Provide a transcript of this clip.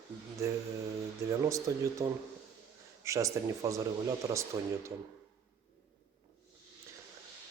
90 ньютон, шестерні фазорегулятора 100 ньютон.